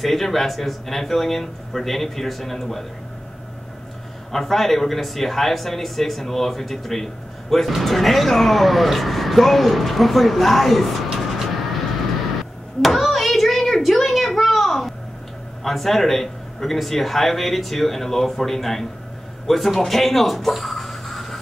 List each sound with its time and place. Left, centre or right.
0.0 s speech: centre
4.3 s speech: centre
11.1 s vehicle: centre
12.8 s a sound: centre
15.6 s speech: centre